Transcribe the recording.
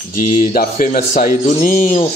Da fêmea sair do ninho.